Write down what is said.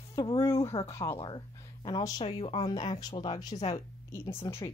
through her collar. And I'll show you on the actual dog. She's out eating some treats.